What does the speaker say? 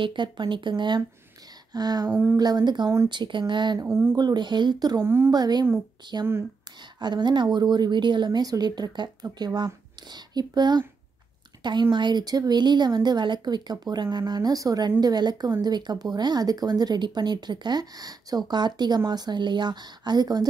Take care பண்ணிக்கோங்க. உங்களை வந்து கவனிச்சிக்கங்க. உங்களுடைய ஹெல்த் ரொம்பவே முக்கியம். அதை வந்து நான் ஒரு ஒரு வீடியோலுமே சொல்லிகிட்ருக்கேன், ஓகேவா? இப்போ டைம் ஆயிடுச்சு. வெளியில் வந்து விளக்கு வைக்க போகிறேங்க நான். ஸோ 2 விளக்கு வந்து வைக்க போகிறேன். அதுக்கு வந்து ரெடி பண்ணிகிட்ருக்கேன். ஸோ கார்த்திகை மாதம் இல்லையா, அதுக்கு வந்து.